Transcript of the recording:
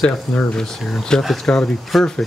Seth nervous here. And Seth, it's got to be perfect.